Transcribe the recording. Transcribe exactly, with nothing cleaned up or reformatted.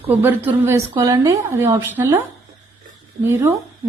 కొబ్బరి తురుము వేసుకోవాలండి, అది ఆప్షనల్. మీరు.